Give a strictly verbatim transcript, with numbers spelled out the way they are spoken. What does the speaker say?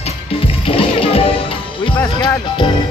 Oui, Pascal.